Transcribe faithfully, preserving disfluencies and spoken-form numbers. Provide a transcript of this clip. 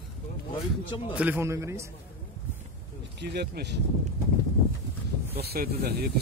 Telefon nomeringiz? ikki yuz yetmish to'qson yettidan.